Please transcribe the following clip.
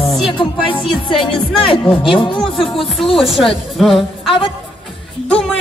Все композиции они знают и музыку слушают. Да. А вот думаю,